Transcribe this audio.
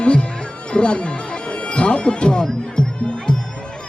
วิรัน ขาวกุญชร